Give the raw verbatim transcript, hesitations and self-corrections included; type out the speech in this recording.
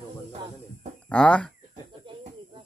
Ha?